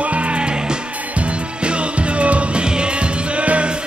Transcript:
Why? You'll know the answer.